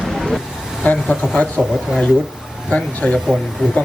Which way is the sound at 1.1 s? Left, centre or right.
Left.